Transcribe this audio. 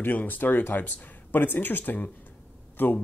Dealing with stereotypes. But it's interesting, the